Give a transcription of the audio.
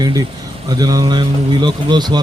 చేయండి. ఆ దినాన నాయన నువ్వు ఈ లోకంలో.